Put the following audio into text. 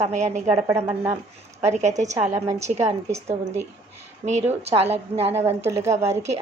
సమయాన్ని గడపడం అన్నా వారికైతే చాలా మంచిగా అనిపిస్తూ ఉంది. మీరు చాలా జ్ఞానవంతులుగా వారికి.